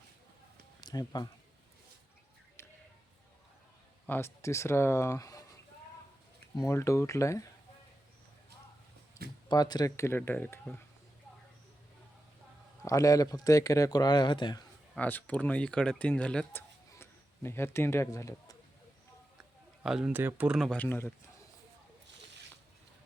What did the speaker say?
हे पहा, आज तिसरा मोल्ट उठलाय. 5 रॅक केले डायरेक्ट. आल्या आल्या फक्त एका रॅकवर आळ्या होत्या. आज पूर्ण इकडे 3 झाल्यात आणि ह्या 3 रॅक झाल्यात. अजून ते पूर्ण भरणार आहेत.